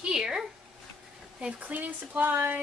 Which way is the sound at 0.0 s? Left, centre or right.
Centre.